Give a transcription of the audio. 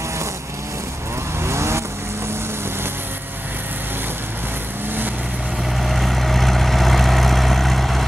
(no speech)